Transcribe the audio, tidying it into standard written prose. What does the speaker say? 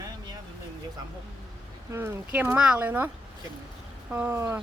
มี501เขียว36 เข้มมากเลยเนาะ เข้ม เออ